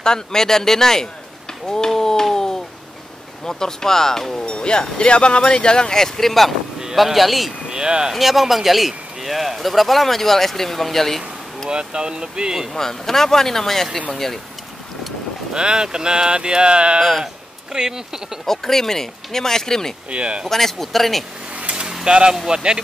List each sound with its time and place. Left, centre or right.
0.0 s speech: left
1.7 s a sound: centre
3.4 s speech: centre
4.4 s speech: left; by 7.5 s centre
7.7 s speech: right
8.1 s speech: centre
11.7 s speech: right
12.7 s speech: centre
15.5 s speech: right
17.7 s speech: centre
18.4 s speech: centre
20.1 s speech: right
20.4 s speech: centre
22.0 s speech: right